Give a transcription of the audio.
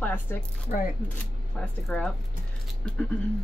Plastic. Right. Plastic wrap.